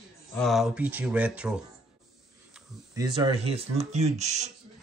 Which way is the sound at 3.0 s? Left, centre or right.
Centre.